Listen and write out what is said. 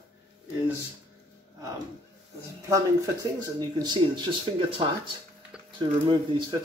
is plumbing fittings, and you can see it's just finger tight to remove these fittings.